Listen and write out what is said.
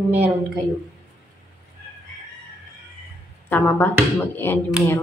Meron kayo. Tama ba? Mag-end yung meron.